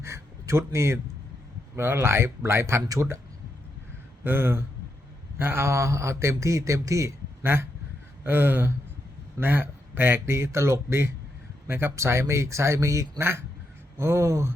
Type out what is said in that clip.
ชุดนี่ หลายหลายพันชุดอะ เออ นะเอาเต็มที่เต็มที่นะ เออ นะแปลกดีตลกดี นะครับใส่มาอีกใส่มาอีกนะ โอ้